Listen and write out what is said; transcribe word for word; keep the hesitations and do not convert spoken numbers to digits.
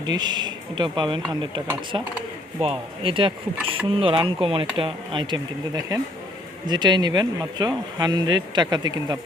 Dish, এটাও পাবেন hundred টাকা। আচ্ছা, ওয়াও, এটা খুব সুন্দর আনকমন একটা আইটেম কিন্তু দেখেন, যেটাই নেবেন মাত্র হান্ড্রেড টাকাতে কিন্তু।